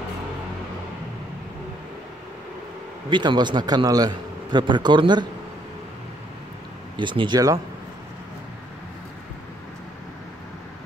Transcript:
Witam Was na kanale Prepper Corner. Jest niedziela.